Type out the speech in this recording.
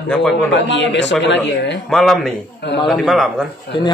Nyampai pondok. Pagi ya, besoknya lagi ya. Malam nih. Malam. Tadi malam kan. Ini.